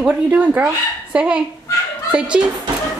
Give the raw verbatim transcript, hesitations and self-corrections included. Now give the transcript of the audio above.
What are you doing, girl? Say hey. Say cheese.